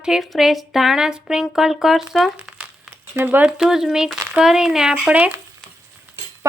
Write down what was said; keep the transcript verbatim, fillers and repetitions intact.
Fresh ધાણા sprinkle કરશો ને બધું જ મિક્સ કરીને આપણે.